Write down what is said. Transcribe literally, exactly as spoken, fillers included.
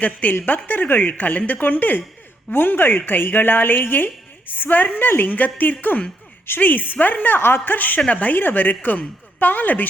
பக்தர்கள் கலந்து கொண்டு உங்கள் கைகளாலேயே ஸ்வர்ண லிங்கத்திற்கும் ஸ்ரீ ஸ்வர்ண ஆகர்ஷண பைரவருக்கும் பாலபிஷேகம்.